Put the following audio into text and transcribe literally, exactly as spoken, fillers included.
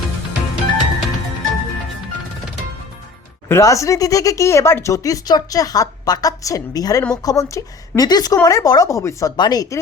রাজনীতি থেকে কি এবার জ্যোতিষ চর্চায় হাত পাকাচ্ছেন বিহারের মুখ্যমন্ত্রী? নীতিশ কুমারের বড় ভবিষ্যৎবাণী। তিনি।